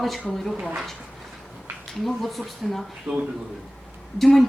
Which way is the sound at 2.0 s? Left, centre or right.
Centre.